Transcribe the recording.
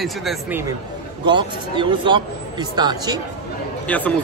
Neću da je snimim. Gox je uzeo pistaći. Ja sam uzeo.